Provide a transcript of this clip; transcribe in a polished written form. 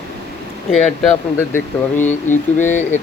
এই অ্যাডটা আপনাদের দেখতে হবে। আমি ইউটিউবে।